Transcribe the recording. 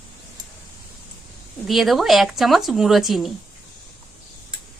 দিয়ে দেবো 1 চামচ গুঁড়ো চিনি।